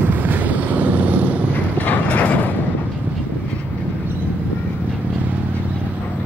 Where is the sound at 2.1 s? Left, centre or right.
Left.